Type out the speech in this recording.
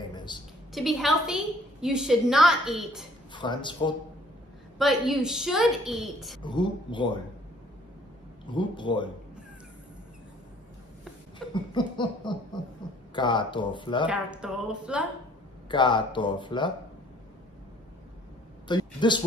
Is. To be healthy, you should not eat Franzbrot, but you should eat Rugbrød. Rugbrød. Kartofler. Kartofler. Kartofler. This.